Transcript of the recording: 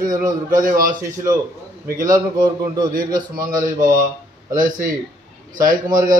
దుర్గాదేవి ఆశీస్సులు మీకు ఎల్లరిని కోరుకుంటూ దీర్ఘ సుమంగళి భవ. అలాగే శ్రీ సాయి కుమార్ గారి.